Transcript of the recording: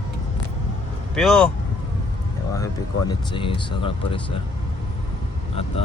Piow, happy कॉलेजचं हे सगळा परिसर आता.